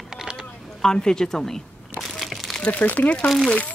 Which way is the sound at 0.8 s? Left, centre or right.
Centre.